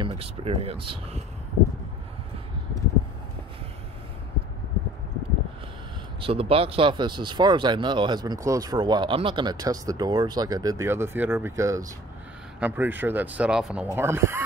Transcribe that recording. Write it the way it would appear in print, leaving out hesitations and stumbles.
Experience. So the box office, as far as I know, has been closed for a while. I'm not going to test the doors like I did the other theater because I'm pretty sure that set off an alarm.